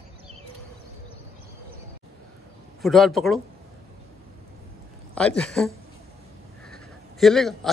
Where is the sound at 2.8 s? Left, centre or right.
Centre.